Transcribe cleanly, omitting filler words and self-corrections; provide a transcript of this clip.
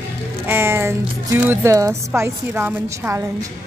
And do the spicy ramen challenge.